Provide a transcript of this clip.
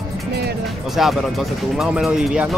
De verdad. O sea, pero entonces tú más o menos dirías, no,